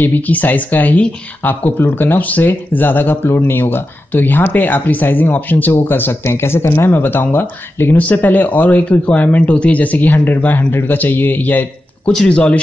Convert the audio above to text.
KB की size का ही आपको अपलोड करना, उससे ज़्यादा का अपलोड नहीं होगा। तो यहाँ पे आप रिसाइजिंग ऑप्शन से वो कर सकते हैं। कैसे करना है मैं बताऊंगा, लेकिन उससे पहले और एक रिक्वायरमेंट होती है, जैसे कि 100 बाय 100 का चाहिए या कुछ रिजोल्यूशन।